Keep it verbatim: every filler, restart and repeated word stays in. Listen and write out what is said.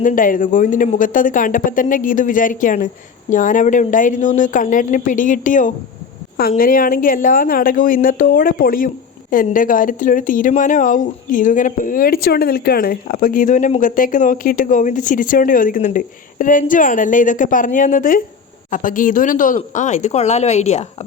ഉണ്ടായിരുന്നു. ഗോവിന്ദിന്റെ മുഖത്തത് കണ്ടപ്പോൾ തന്നെ ഗീതു വിചാരിക്കുകയാണ്, ഞാനവിടെ ഉണ്ടായിരുന്നു എന്ന് കണ്ണേട്ടന് പിടികിട്ടിയോ? അങ്ങനെയാണെങ്കിൽ എല്ലാ നാടകവും ഇന്നത്തോടെ പൊളിയും, എന്റെ കാര്യത്തിലൊരു തീരുമാനമാവൂ. ഗീതു ഇങ്ങനെ പേടിച്ചുകൊണ്ട് നിൽക്കുകയാണ്. അപ്പോൾ ഗീതുവിന്റെ മുഖത്തേക്ക് നോക്കിയിട്ട് ഗോവിന്ദ് ചിരിച്ചുകൊണ്ട് ചോദിക്കുന്നുണ്ട്, രഞ്ജു ആണല്ലേ ഇതൊക്കെ പറഞ്ഞു തന്നത്? അപ്പോൾ ഗീതുവിനും തോന്നും, ആ ഇത് കൊള്ളാലോ ഐഡിയ.